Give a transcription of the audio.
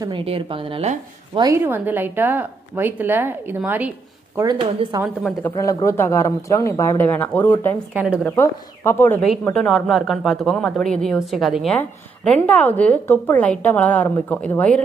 பண்ணிகிட்டே இருப்பாங்க. அதனால் வயிறு வந்து லைட்டாக வயிற்றுல இது மாதிரி குழந்தை வந்து 7th மந்த்துக்கு அப்புறம் நல்லா க்ரோத் ஆக ஆரம்பிச்சிருவாங்க. நீங்கள் பயப்பட வேணாம். ஒரு ஒரு டைம் ஸ்கேன் எடுக்கிறப்போ பாப்பாவோட வெயிட் மட்டும் நார்மலாக இருக்கான்னு பார்த்துக்கோங்க. மற்றபடி எதுவும் யோசிச்சுக்காதீங்க. ரெண்டாவது, தொப்புள் லைட்டாக வளர ஆரம்பிக்கும். இது வயிறு.